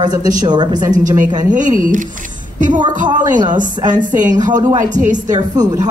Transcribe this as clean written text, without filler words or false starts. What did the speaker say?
Of the show representing Jamaica and Haiti, people were calling us and saying, how do I taste their food?